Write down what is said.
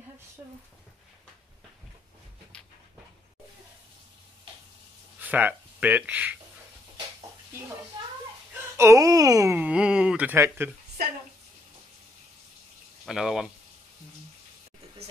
Fat bitch. Oh, detected. Another one.